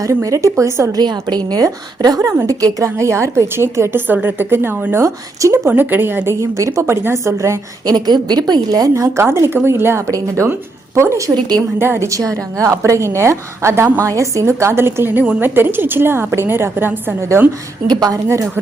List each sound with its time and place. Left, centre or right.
0.0 s a woman's voice: right
0.9 s a woman's voice: right
1.6 s a woman's voice: right
4.0 s a woman's voice: right
5.0 s a woman's voice: right
5.6 s speech: right
6.4 s a woman's voice: right
7.9 s a woman's voice: right
9.1 s a woman's voice: right
15.1 s a woman's voice: centre
15.4 s a woman's voice: right
17.8 s a woman's voice: right